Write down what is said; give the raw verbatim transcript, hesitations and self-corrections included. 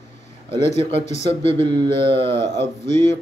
التي قد تسبب الضيق.